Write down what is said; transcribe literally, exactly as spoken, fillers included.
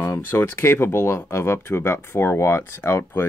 Um, so it's capable of up to about four watts output.